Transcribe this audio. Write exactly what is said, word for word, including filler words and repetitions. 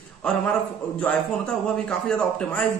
और हमारा जो आईफोन होता है वह भी काफी ज्यादा ऑप्टिमाइज।